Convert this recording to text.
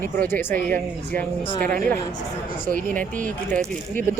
Ini projek saya yang sekarang ni lah. So ini nanti kita ini bentuk.